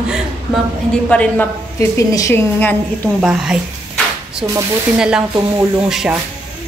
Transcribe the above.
Hindi pa rin ma-finishingan itong bahay. So mabuti na lang tumulong siya.